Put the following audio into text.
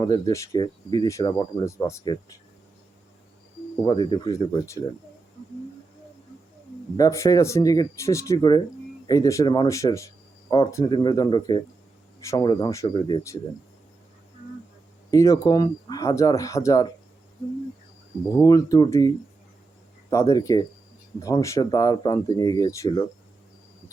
আমাদের দেশকে বিদেশিরা বটমলেস বাস্কেট উপাধিতে ভূষিত করেছিলেন। ব্যবসায়ীরা সিন্ডিকেট সৃষ্টি করে এই দেশের মানুষের অর্থনীতির মেরুদণ্ডকে সমূলে ধ্বংস করে দিয়েছিলেন। এইরকম হাজার হাজার ভুল ত্রুটি তাদেরকে ধ্বংসের দ্বার প্রান্তে নিয়ে গিয়েছিল।